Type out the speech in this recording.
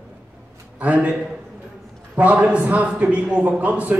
And problems have to be overcome so